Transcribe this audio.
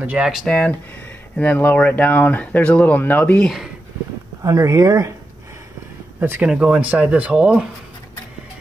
The jack stand and then lower it down. There's a little nubby under here that's going to go inside this hole.